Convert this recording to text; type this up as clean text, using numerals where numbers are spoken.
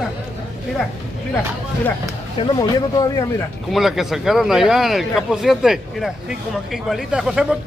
Mira, mira, mira. Se anda moviendo todavía, mira. Como la que sacaron allá en el Capo 7. Mira, sí, como que igualita. José.